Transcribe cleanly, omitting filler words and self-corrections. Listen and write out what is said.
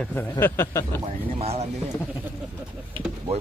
Rumah yang ini mahalan ini. Boy.